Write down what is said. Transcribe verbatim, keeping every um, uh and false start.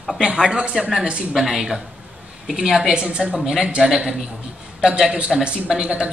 अपने हार्डवर्क से अपना नसीब बनाएगा। लेकिन यहाँ पे ऐसे इंसान को मेहनत ज़्यादा करनी होगी, तब जाके उसका नसीब बनेगा, तब।